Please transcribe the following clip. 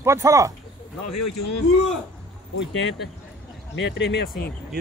Pode falar. 981 80 6365.